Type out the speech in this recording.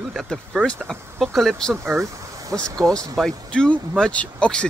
That the first apocalypse on Earth was caused by too much oxygen.